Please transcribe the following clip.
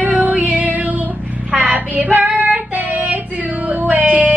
You. Happy birthday to.